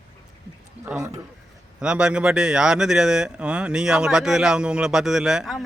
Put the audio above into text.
ஆமாம், அதான் பாருங்க பாட்டி, யாருன்னு தெரியாது. நீங்கள் அவங்கள பார்த்ததில்ல, அவங்க உங்களை பார்த்ததில்ல.